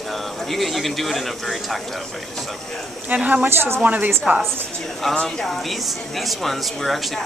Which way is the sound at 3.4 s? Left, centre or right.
Right.